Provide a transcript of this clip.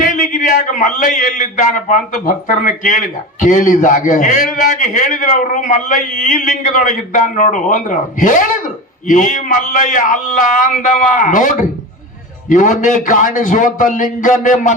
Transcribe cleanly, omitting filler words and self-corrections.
ಗಿರಿಯಾಗ ಮಲ್ಲಯ್ಯ ಎಲ್ಲಿದ್ದಾನಪ್ಪ ಅಂತ ಭಕ್ತರನ್ನ ಕೇಳಿದ. ಕೇಳಿದಾಗ ಹೇಳಿದ್ರ ಅವರು ಮಲ್ಲಯ್ಯ ಈ ಲಿಂಗದೊಳಗಿದ್ದಾನ ನೋಡು ಅಂದ್ರ ಅವ್ರು. ಹೇಳಿದ್ರು. ಈ ಮಲ್ಲಯ್ಯ ಅಲ್ಲ ಅಂದವ. ನೋಡ್ರಿ, ಇವನ್ನೇ ಕಾಣಿಸುವಂತ ಲಿಂಗನೇ.